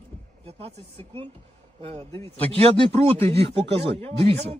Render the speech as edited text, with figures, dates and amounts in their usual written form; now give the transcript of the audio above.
15 секунд. Дивіться. Так я не проти їх показати. Дивіться. Я вам